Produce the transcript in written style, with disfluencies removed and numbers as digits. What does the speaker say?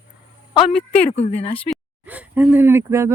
ಅವ್ನು ಮಿತ್ತೇರು ಕುಲ್ದೇನ ಅಶ್ವಿನ್. ಅಂದ್ರೆ.